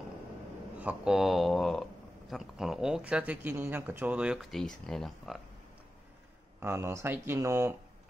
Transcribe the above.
箱、なんかこの大きさ的になんかちょうど良くていいですね。なんか、最近の